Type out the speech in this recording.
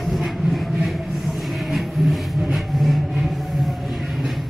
(no speech)